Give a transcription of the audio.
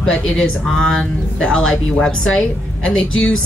But it is on the LIB website, and they do.